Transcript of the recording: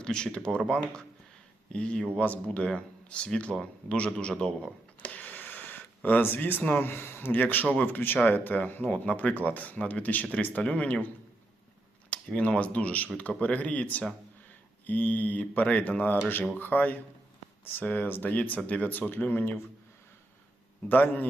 Підключити повербанк, і у вас буде світло дуже-дуже довго. Звісно, якщо ви включаєте, ну, от, наприклад, на 2300 люменів, він у вас дуже швидко перегріється і перейде на режим High, це, здається, 900 люменів. Дальні.